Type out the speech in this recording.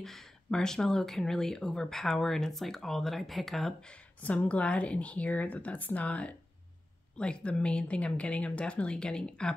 Marshmallow can really overpower and it's like all that I pick up. So I'm glad in here that that's not like the main thing I'm getting. I'm definitely getting